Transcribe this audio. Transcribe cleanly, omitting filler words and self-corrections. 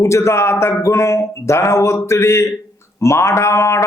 పూజత తగ్గును, ధన ఒత్తిడి, మాట మాట.